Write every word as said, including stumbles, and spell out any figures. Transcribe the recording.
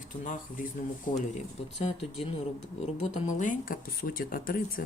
Тонах, в різному кольорі. Бо це тоді, ну, робота маленька, по суті, А три це.